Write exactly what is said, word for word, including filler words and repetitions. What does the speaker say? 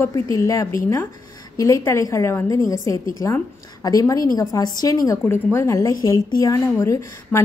Cocopeat இல்லை அப்படின்னா இலைத்தழைகளை வந்து நீங்கள் சேர்த்திக்கலாம். அதே மாதிரி நீங்கள் ஃபஸ்ட்டே நீங்கள் கொடுக்கும்போது நல்ல ஹெல்த்தியான ஒரு மண்.